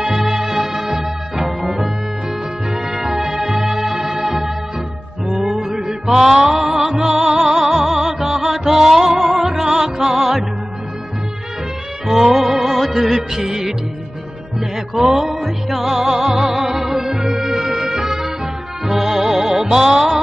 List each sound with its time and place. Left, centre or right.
0.0 s music: centre
12.1 s music: centre